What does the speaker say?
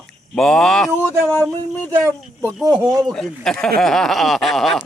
บ่ อยู่แต่ว่ามันมีแต่บักโง่หัวบ่ขึ้น